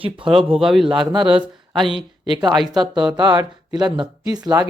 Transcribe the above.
फळं भोगावी लागणारच आणि एका आईचा तळतळाट तिला नक्कीच लागेल.